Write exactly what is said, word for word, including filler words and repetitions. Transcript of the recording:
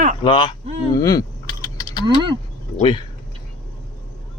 เหรอ อืม อืม โอ้ย